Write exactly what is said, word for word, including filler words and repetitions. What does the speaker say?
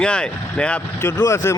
ง่ายนะครับ จุดรั่วซึม